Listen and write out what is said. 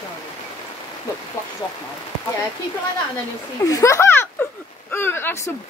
Look, the flash is off now. Yeah, keep it like that and then you'll see. Ooh, that's some.